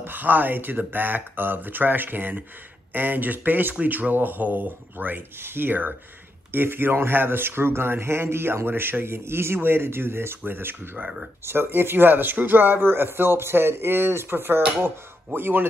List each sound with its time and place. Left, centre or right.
0.0 s speech: right